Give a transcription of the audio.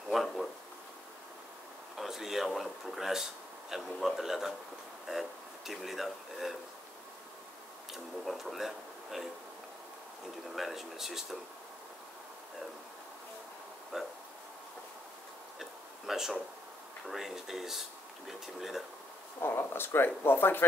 Want to work. Honestly, I want to progress and move up the ladder, team leader, and move on from there into the management system. But my short range is to be a team leader. All right, that's great. Well, thank you very